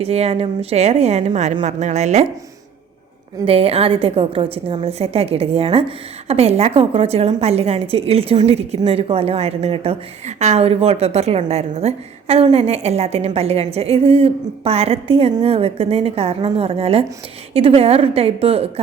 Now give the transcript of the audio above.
ചെയ്യാനും ഷെയർ ചെയ്യാനും ആരും മറന്നു കളയല്ലേ. ആദ്യത്തെ കോക്രോച്ചിനെ നമ്മൾ സെറ്റാക്കി എടുക്കുകയാണ്. അപ്പോൾ എല്ലാ കോക്രോച്ചുകളും പല്ല് കാണിച്ച് ഇളിച്ചുകൊണ്ടിരിക്കുന്ന ഒരു കോലമായിരുന്നു കേട്ടോ ആ ഒരു വാൾപേപ്പറിലുണ്ടായിരുന്നത്. അതുകൊണ്ട് തന്നെ എല്ലാത്തിനും പല്ല് കാണിച്ച് ഇത് പരത്തി അങ്ങ് വെക്കുന്നതിന് കാരണം എന്ന് പറഞ്ഞാൽ ഇത് വേറൊരു ടൈപ്പ്.